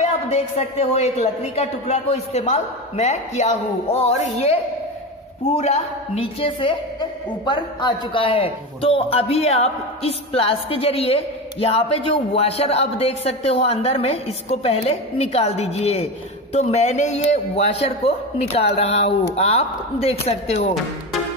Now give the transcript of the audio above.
आप देख सकते हो एक लकड़ी का टुकड़ा को इस्तेमाल मैं किया हूँ और ये पूरा नीचे से ऊपर आ चुका है। तो अभी आप इस प्लास के जरिए यहाँ पे जो वॉशर आप देख सकते हो अंदर में, इसको पहले निकाल दीजिए। तो मैंने ये वॉशर को निकाल रहा हूँ, आप देख सकते हो।